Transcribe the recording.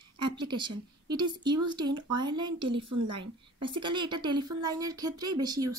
Application: it is used in wireline telephone line. Basically এটা telephone লাইনের ক্ষেত্রেই বেশি ইউজ।